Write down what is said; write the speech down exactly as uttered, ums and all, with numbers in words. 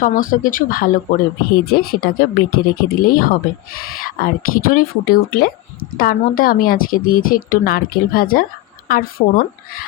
সমস্ত কিছু ভালো করে ভেজে সেটাকে বেটে রেখে দিলেই হবে। আর খিচুড়ি ফুটে উঠলে তার মধ্যে আমি আজকে দিয়েছি একটু নারকেল ভাজা আর ফোড়ন।